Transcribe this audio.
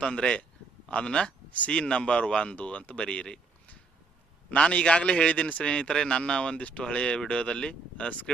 ಅಂತಂದರೆ ಅದನ್ನು scene number 1 ಅಂತ ಬರೆಯಿರಿ. ನಾನು ಈಗಾಗಲೇ ಹೇಳಿದ್ದೀನಿ ಸ್ನೇಹಿತರೆ, ನನ್ನ ಒಂದಿಷ್ಟು ಹಳೆಯ ವಿಡಿಯೋದಲ್ಲಿ ಸ್ಕ್ರಿಪ್ಟ್.